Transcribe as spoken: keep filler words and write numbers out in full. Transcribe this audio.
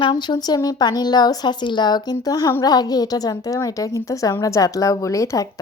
নাম শুনছি আমি পানি লাউ, সাসি লাউ, কিন্তু আমরা আগে এটা জানতাম, এটা কিন্তু আমরা জাতলাউ বলেই থাকতাম।